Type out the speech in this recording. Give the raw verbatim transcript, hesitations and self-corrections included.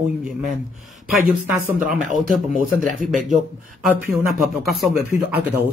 និយាយមែនផាយយស្តាសុំត្រង់ម៉ែអូនធ្វើ promotion តម្លាក់ feedback យកឲ្យភ្ញៀវណាប្រាប់ប្រកាសសុំវាភ្ញៀវឲ្យកាដូ។